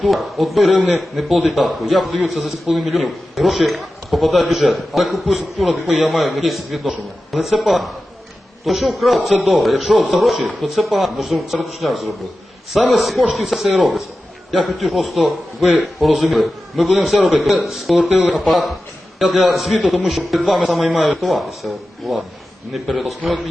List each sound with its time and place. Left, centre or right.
0.0 s a man's voice: centre